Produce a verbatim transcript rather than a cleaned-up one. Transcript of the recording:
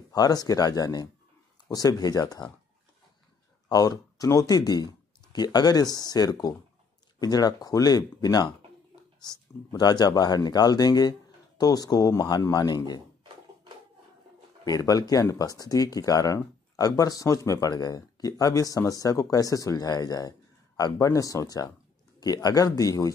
फारस के राजा ने उसे भेजा था और चुनौती दी कि अगर इस शेर को पिंजरा खोले बिना राजा बाहर निकाल देंगे तो उसको वो महान मानेंगे। बीरबल की अनुपस्थिति के कारण अकबर सोच में पड़ गए कि अब इस समस्या को कैसे सुलझाया जाए। अकबर ने सोचा कि अगर दी हुई।